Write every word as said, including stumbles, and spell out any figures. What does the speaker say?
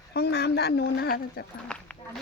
ห้องน้ำด้านนู้นนะคะท่านจะพา